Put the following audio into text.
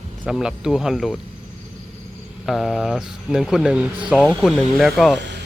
สำหรับตู้ฮอลโหลด1x1 2x1 แล้วก็